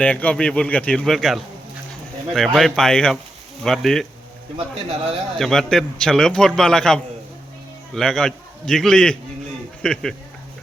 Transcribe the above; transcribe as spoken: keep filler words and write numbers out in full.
ดงก็มีบุญกฐินเหมือนกัน แต่ไม่ไปครับ วันนี้ จะมาเต้นอะไรแล้ว จะมาเต้นเฉลิมพลมาแล้วครับ แล้วก็หญิงลี ยิงลี